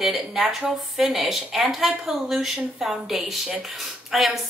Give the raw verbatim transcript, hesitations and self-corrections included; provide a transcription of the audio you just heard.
Natural Finish Anti-Pollution Foundation. I am